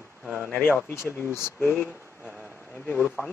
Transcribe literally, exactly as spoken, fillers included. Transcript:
நிறைய அஃபிஷியல் யூஸ்க்கு எப்படி ஒரு ஃபங்க்ஷன்.